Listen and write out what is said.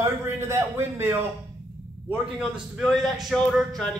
Over into that windmill, working on the stability of that shoulder, trying to